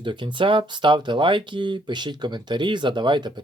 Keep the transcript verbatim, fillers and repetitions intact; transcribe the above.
До кінця, ставте лайки, пишіть коментарі, задавайте питання.